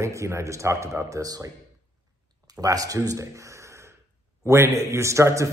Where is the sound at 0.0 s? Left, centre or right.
Right.